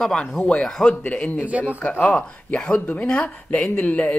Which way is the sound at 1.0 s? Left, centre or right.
Left.